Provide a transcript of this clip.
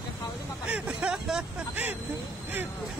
Kau itu makan.